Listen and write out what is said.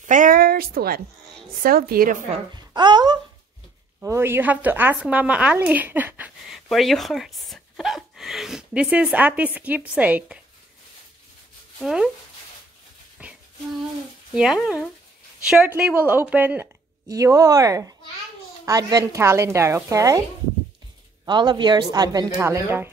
First one. So beautiful. Oh, you have to ask Mama Ali for yours. This is Ate's keepsake. Hmm? Yeah. Shortly we'll open your advent calendar, okay? All of yours advent calendar.